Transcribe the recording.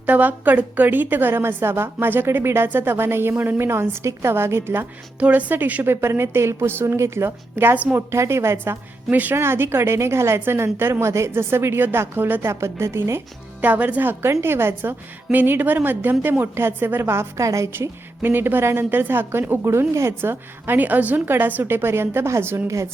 तवा कडकडीत गरम असावा. माझ्याकडे बिडाचा तवा नाही आहे म्हणून मी नॉनस्टिक तवा घेतला. थोडंसं टिश्यू पेपरने तेल पुसून घेतलं. गॅस मोठा ठेवायचा. मिश्रण आधी कडेने घालायचं, नंतर मध्ये, जसं व्हिडिओ दाखवलं त्या पद्धतीने. त्यावर झाकण ठेवायचं. मिनिटभर मध्यम ते मोठ्या आचेवर वाफ काढायची. मिनिटभरानंतर झाकण उघडून घ्यायचं आणि अजून कडा सुटेपर्यंत भाजून घ्यायचं.